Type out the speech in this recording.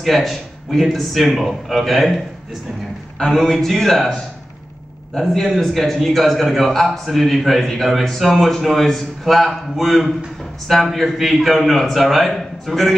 Sketch, we hit the cymbal, okay? This thing here. And when we do that, that is the end of the sketch, and you guys got to go absolutely crazy. You got to make so much noise, clap, whoop, stamp your feet, go nuts, all right? So we're going to